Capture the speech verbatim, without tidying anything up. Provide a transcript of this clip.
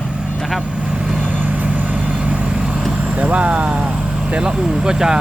นะครับ แต่ว่าแต่ละอู่ก็จะ